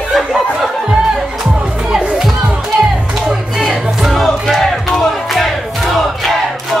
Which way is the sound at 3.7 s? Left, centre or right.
Centre.